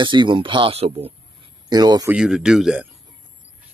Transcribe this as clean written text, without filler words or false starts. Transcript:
That's even possible in order for you to do that.